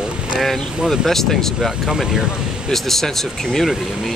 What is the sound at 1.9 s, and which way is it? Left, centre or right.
Speech, centre.